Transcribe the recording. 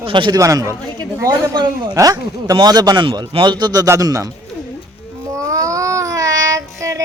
সরস্বতী বানান বল। হ্যাঁ, তো মহাদেব বানান বল। মহাদেব তো দাদুর নাম।